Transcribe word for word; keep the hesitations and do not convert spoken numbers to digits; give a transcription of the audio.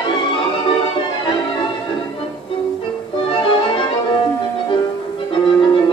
(no speech)